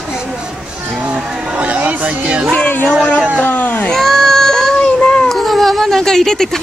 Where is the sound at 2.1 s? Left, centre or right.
Right.